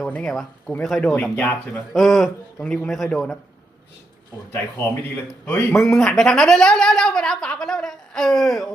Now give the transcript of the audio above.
ดนได้ไงวะ กูไม่ค่อยโดน เล็งยากใช่ไหม เออ ตรงนี้กูไม่ค่อยโดนนะ โอ้ใจคอไม่ดีเลย เฮ้ย มึงหันไปทางนั้นด้วยแล้วแล้วแล้วมาดามปากไปแล้วนะเออ